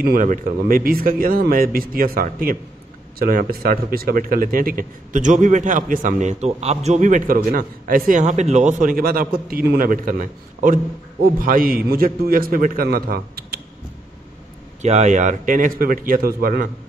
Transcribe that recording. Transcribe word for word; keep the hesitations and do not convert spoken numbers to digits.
गुना बेट करूंगा। मैं बीस का किया था, मैं बीस तिया साठ, ठीक है। चलो यहाँ पे साठ रुपीज़ का बेट कर लेते हैं, ठीक है। तो जो भी बेट है आपके सामने है, तो आप जो भी बेट करोगे ना, ऐसे यहाँ पे लॉस होने के बाद आपको तीन गुना बेट करना है। और ओ भाई मुझे टू एक्स पे बेट करना था, क्या यार, टेन एक्स पे बेट किया था उस बार ना।